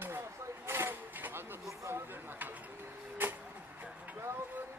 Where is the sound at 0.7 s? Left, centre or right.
Right.